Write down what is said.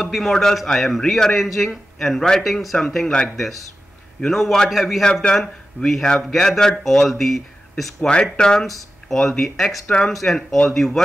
The models I am rearranging and writing something like this. You know what we have done? We have gathered all the squared terms, all the x terms and all the